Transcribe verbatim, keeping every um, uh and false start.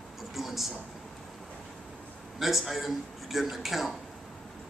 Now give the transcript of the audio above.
of doing something. Next item, you get an account.